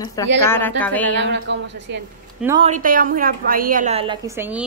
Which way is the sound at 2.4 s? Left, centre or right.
Centre.